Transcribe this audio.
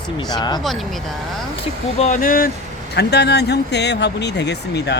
19번입니다. 19번은 단단한 형태의 화분이 되겠습니다.